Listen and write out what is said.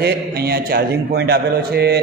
અહીંયા charging point આપેલો છે.